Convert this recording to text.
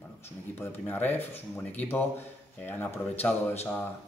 Bueno, es un equipo de Primera RFEF, es un buen equipo, han aprovechado esa